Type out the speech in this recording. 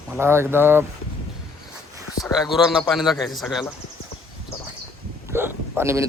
मला एकदा सगळ्या गुरांना पाणी दाखायचं सगळ्याला. चला, पाणी बिणी.